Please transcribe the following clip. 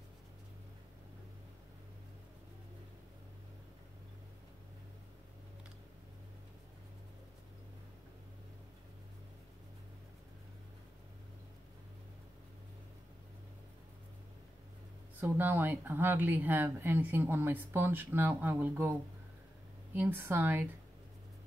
So now I hardly have anything on my sponge. Now I will go inside.